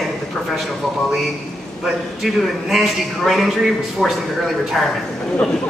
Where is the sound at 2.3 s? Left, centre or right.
Centre.